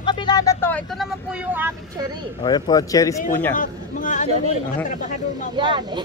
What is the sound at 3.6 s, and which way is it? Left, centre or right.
Speech, left.